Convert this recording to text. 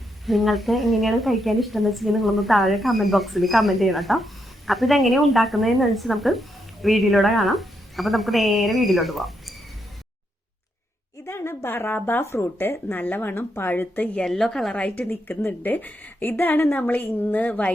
നിങ്ങൾക്ക് എങ്ങനെയാണ് കഴിക്കാൻ ഇഷ്ടം എന്ന് വെച്ചിട്ടുണ്ടെങ്കിൽ നിങ്ങളൊന്ന് താഴെ കമൻറ്റ് ബോക്സിൽ കമൻറ്റ് ചെയ്യണം കേട്ടോ. അപ്പോൾ ഇതെങ്ങനെയാണ് ഉണ്ടാക്കുന്നതെന്ന് വെച്ചാൽ നമുക്ക് വീഡിയോയിലൂടെ കാണാം. അപ്പോൾ നമുക്ക് നേരെ വീഡിയോയിലോട്ട് പോകാം. ഇതാണ് ബറാബ ഫ്രൂട്ട്. നല്ലവണ്ണം പഴുത്ത് യെല്ലോ കളറായിട്ട് നിൽക്കുന്നുണ്ട്. ഇതാണ് നമ്മൾ ഇന്ന്.